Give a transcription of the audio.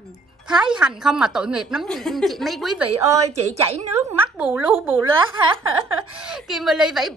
Thái hành không mà tội nghiệp lắm chị, mấy quý vị ơi, chị chảy nước mắt bù lu bù loa. Kimberly phải.